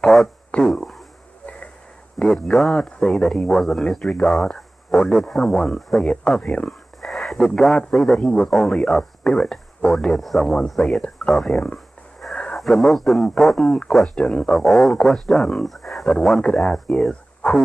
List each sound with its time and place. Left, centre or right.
0.0 s speech: centre
0.5 s speech: centre
2.1 s speech: centre
7.0 s speech: centre
14.1 s speech: centre
14.5 s speech: centre
17.1 s a sound: centre